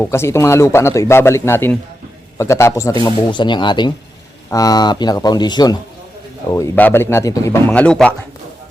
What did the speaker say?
Kasi itong mga lupa na to, ibabalik natin pagkatapos natin mabuhusan yung ating pinaka-foundation. So, ibabalik natin itong ibang mga lupa.